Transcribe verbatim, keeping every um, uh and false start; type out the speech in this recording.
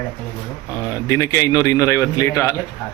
ಒಳ್ಳೆ ತಳಿಗಳು. ಆ, ದಿನಕ್ಕೆ ಇನ್ನೂರು ಇನ್ನೂರೈವತ್ತು ಲೀಟ್ರ್ ಹಾಲು. ಹಾಲು.